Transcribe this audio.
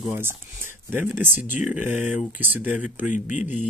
Deve decidir o que se deve proibir e